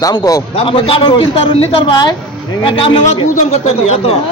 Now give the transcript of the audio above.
দাম কও। আপনি কাটল কিনতার নিতার ভাই, একটা আপনার ওজন করতে কত?